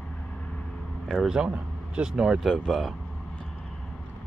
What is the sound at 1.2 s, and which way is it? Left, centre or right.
Speech, centre.